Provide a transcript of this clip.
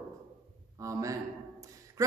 Amen.